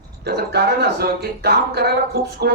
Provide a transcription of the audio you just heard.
त्याचं कारण असं की काम करायला खूप स्कोप.